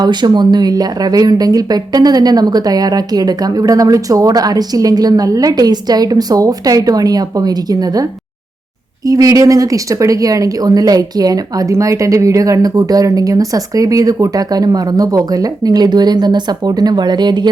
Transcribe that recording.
ആവശ്യമൊന്നുമില്ല. റവയുണ്ടെങ്കിൽ പെട്ടെന്ന് തന്നെ നമുക്ക് തയ്യാറാക്കിയെടുക്കാം. ഇവിടെ നമ്മൾ ചോറ് അരച്ചില്ലെങ്കിലും നല്ല ടേസ്റ്റായിട്ടും സോഫ്റ്റായിട്ടുമാണ് ഈ അപ്പം ഇരിക്കുന്നത്. ഈ വീഡിയോ നിങ്ങൾക്ക് ഇഷ്ടപ്പെടുകയാണെങ്കിൽ ഒന്ന് ലൈക്ക് ചെയ്യാനും ആദ്യമായിട്ട് എന്റെ വീഡിയോ കാണുന്ന കൂട്ടുകാരുണ്ടെങ്കിൽ ഒന്ന് സബ്സ്ക്രൈബ് ചെയ്ത് കൂട്ടാക്കാനും മറന്നു പോകല്ല്. നിങ്ങൾ ഇതുവരെയും തന്ന സപ്പോർട്ടിന് വളരെയധികം